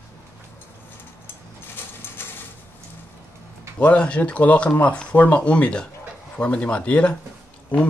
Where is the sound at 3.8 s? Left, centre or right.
Centre.